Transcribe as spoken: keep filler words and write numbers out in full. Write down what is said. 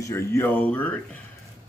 Your yogurt.